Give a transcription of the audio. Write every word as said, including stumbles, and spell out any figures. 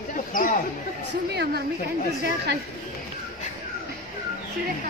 سمية نرميك عنده الداخل.